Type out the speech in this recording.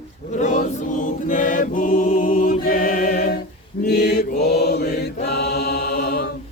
Розлук не буде ніколи там.